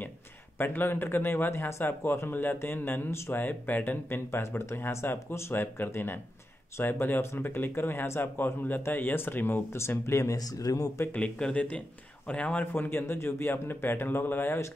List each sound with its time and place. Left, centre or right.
0.6 s speech: left
10.3 s speech: left
11.1 s speech: centre
12.7 s speech: left